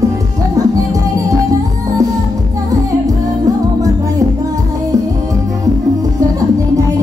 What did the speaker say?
จะทำยังไงดีนะ จะให้เธอเข้ามาใกล้ๆจะทำยังไง